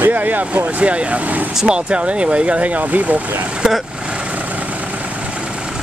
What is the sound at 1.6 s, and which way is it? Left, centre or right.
Speech, right.